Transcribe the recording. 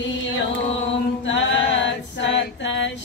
Om Tat Sat.